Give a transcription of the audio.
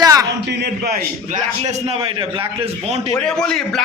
বন্টিনেট ভাই, ব্ল্যাকলেস না ভাই, এটা ব্ল্যাকলেস বন্টিনেট। ওরে বলি।